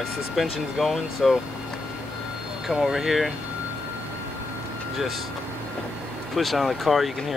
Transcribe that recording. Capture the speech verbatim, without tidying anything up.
Suspension's going, so come over here, just push on the car, you can hear.